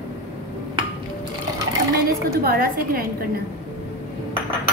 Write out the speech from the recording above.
अब मैंने इसको दोबारा से ग्राइंड करना।